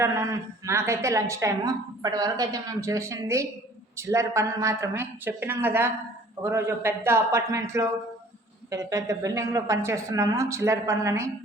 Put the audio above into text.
మాకైతే lunch time. ఇప్పటి వరకు అయితే మేము చేసింది చిల్లర పనులు మాత్రమే. చెప్పినాం కదా, ఒకరోజు పెద్ద అపార్ట్మెంట్లో పెద్ద పెద్ద బిల్డింగ్లో పనిచేస్తున్నాము చిల్లర పనులని.